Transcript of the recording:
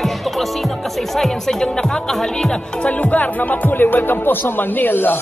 Tuklasin ang kasaysayan, sadyang nakakahalina. Sa lugar na makulay, welcome po sa Manila.